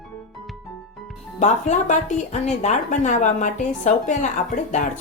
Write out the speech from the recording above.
બાફલા બાટી અને દાળ બનાવવા માટે સૌ પહેલાં આપણે દાળ.